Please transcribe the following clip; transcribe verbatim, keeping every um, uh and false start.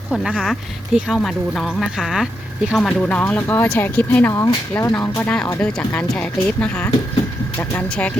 คนนะคะที่เข้ามาดูน้องนะคะ ที่เข้ามาดูน้องแล้วก็แชร์คลิปให้น้อง แล้วน้องก็ได้ออเดอร์จากการแชร์คลิปนะคะ จากการแชร์คลิป